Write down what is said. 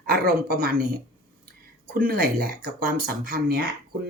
อารมณ์ประมาณนี้ คุณเหนื่อยแหละกับความสัมพันธ์เนี้ย คุณ